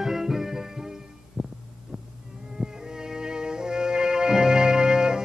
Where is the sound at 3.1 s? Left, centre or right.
Centre.